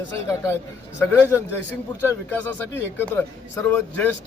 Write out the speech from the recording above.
देसाई काका आहेत, सगळेजण जयसिंगपूरच्या विकासासाठी एकत्र सर्व ज्येष्ठ.